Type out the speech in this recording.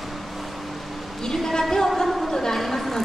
イルカが手を噛むことがありますので。